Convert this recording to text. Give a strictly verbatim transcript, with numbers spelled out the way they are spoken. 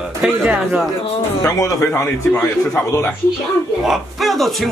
可以这样说。全国的肥肠你基本上也吃差不多了。我不要到全。